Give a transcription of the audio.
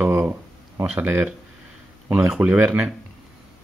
Vamos a leer uno de Julio Verne.